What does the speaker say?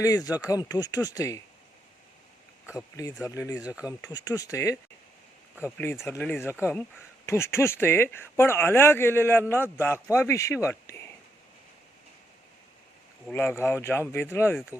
जखम ठुसठुसते, खपली धरलेली जखम ठुसठुसते, खपली धरलेली जखम ठुसठुसते, पण आल्या गेलेल्यांना दाखवावीशी वाटते. ओला घाव जाम वेदना देतो.